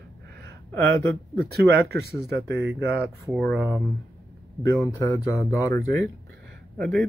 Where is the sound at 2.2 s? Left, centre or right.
Right.